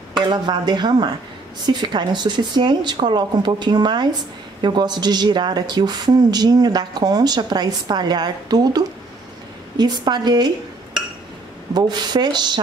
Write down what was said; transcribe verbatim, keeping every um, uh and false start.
ela vá derramar. Se ficar insuficiente, coloco um pouquinho mais. Eu gosto de girar aqui o fundinho da concha para espalhar tudo. Espalhei, vou fechar.